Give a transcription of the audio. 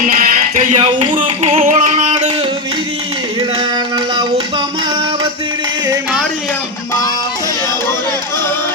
செய்ய ஊரு கூல நாடு வீதியில நல்லா உத்தம பத்தினி மாரியம்மா.